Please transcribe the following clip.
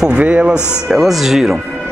For ver, elas giram.